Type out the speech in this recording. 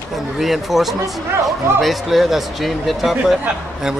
And the reinforcements, and the bass player, that's Gene, the guitar player, and